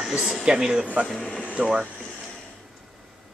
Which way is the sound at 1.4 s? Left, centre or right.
Right.